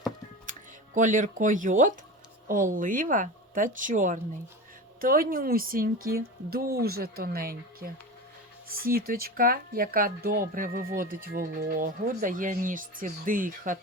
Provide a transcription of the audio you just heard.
Колір койот, олива та чорний. Тонюсінькі, дуже тоненькі. Сіточка, яка добре виводить вологу, дає ніжці дихати.